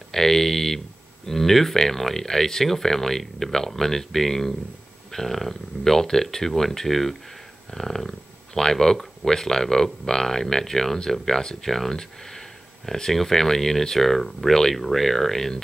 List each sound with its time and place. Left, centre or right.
0.1 s speech: centre